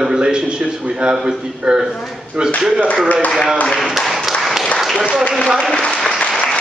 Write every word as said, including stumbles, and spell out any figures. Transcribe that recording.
The relationships we have with the earth. It was good enough to write down. Do I still have some time?